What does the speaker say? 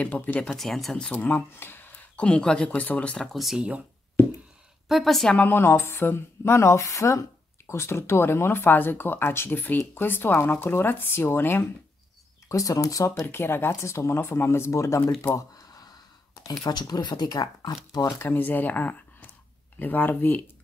Un po' più di pazienza, insomma. Comunque anche questo ve lo straconsiglio. Poi passiamo a Monoff. Monoff, costruttore monofasico acid free. Questo ha una colorazione, questo non so perché ragazzi sto Monoff, ma mi sborda un bel po' e faccio pure fatica, ah porca miseria, a levarvi.